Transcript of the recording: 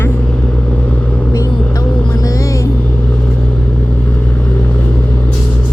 วิ่งตู้มาเลย